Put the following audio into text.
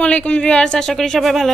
আলাইকুম ভিউয়ার্স, আশা করি সবাই ভালো।